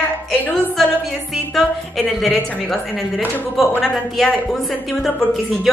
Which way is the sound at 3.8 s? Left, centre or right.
Centre.